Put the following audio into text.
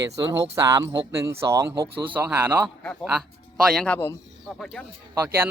0636126025 เนาะ ครับผม อ่ะ พ่อหยังครับผม พ่อแก่น พ่อแก่น